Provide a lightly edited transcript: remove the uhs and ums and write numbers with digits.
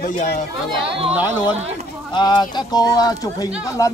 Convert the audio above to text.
Bây giờ mình nói luôn, các cô chụp hình có lân.